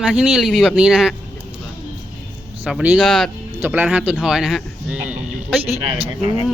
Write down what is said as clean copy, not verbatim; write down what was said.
มาที่นี่รีวิวแบบนี้นะฮะ สำหรับวันนี้ก็จบแล้วนะฮะตุนทอยนะฮะ เอ้ย ไม่ได้เลยมั้ง